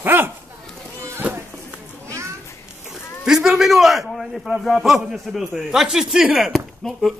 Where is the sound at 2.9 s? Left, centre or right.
Centre.